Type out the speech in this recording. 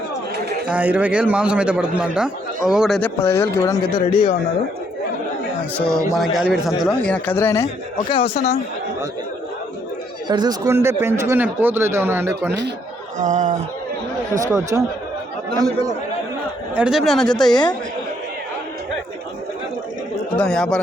20 కేజీలు మాంసం అయితే పడుతుందంట. ఒక్కొక్కటి అయితే 15,000కి ఇవ్వడానికి అయితే రెడీగా ఉన్నారు. సో మన గాలివీడు సంతలో ఈయన కదిరైనే. ఓకే, వస్తానా? ఇక్కడ చూసుకుంటే పెంచుకునే పోతులు అయితే ఉన్నాయండి కొన్ని, చూసుకోవచ్చు. ఎటు చెప్పినా జత? చూద్దాం వ్యాపారం.